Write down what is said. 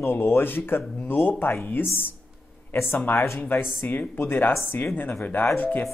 Tecnológica no país, essa margem vai ser, poderá ser, né, na verdade, que é